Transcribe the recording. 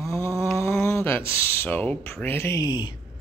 Oh, that's so pretty.